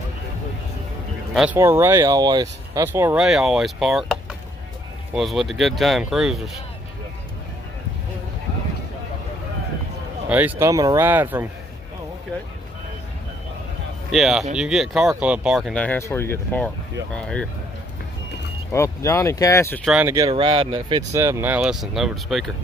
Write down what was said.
That's where Ray always parked, was with the Good Time Cruisers. Well, he's thumbing a ride from. Oh, okay. Yeah, okay. You get car club parking down here. That's where you get to park. Yeah. Right here. Well, Johnny Cash is trying to get a ride in that 57 now. Listen, over the speaker.